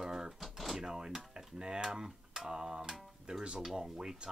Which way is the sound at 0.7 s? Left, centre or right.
Centre.